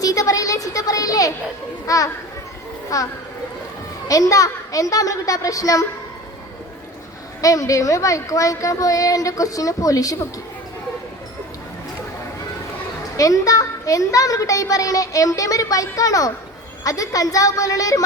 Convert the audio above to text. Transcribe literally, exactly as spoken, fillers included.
ചീത്ത പറയില്ലേ, ചീത്ത പറയില്ലേ? ആ ആ എന്താ എന്താ അമരക്കുട്ടാ പ്രശ്നം? M D M A bike വാങ്ങിക്കാൻ പോയ എന്റെ കൊച്ചിനെ പോലീസ് പൊക്കി. എന്താ എന്താ അമരക്കുട്ടാ ഈ പറയണേ? M D M ഒരു ബൈക്കാണോ? അത് കഞ്ചാവ് പോലുള്ള ഒരു.